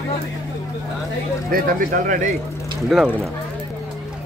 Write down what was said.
டேய் தம்பி தள்ளுறா டேய். விடுண்ணா விடுண்ணா.